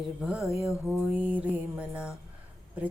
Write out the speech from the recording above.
निर्भय होई रे मना.